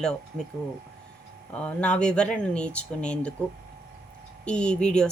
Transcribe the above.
మీకు నా వివరణ నేర్చుకునేందుకు ఈ వీడియో.